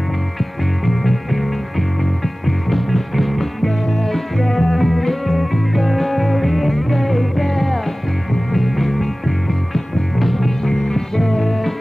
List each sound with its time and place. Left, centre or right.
0.8 s music: centre
10.1 s music: centre
10.6 s music: centre